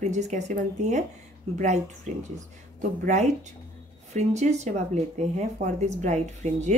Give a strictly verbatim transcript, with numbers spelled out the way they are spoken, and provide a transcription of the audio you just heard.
Fringes कैसे बनती हैं? Bright fringes. तो ब्राइट फ्रिंजेस जब आप लेते हैं, for this bright fringes.